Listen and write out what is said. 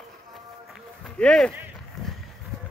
ये.